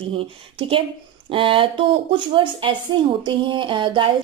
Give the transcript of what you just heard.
हैं, ठीक है। तो कुछ वर्ड्स ऐसे होते हैं गाइस।